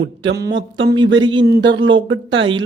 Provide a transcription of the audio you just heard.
മുറ്റം മൊത്തം ഇവർ ഇന്റർലോക്ക് ടൈൽ.